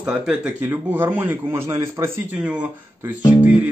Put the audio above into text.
Опять-таки, любую гармонику можно или спросить у него, то есть 4,